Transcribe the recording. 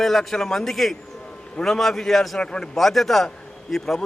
లక్షల మందికి రుణమాఫీ చేయాల్సినటువంటి బాధ్యత ఈ ప్రభుత్వం.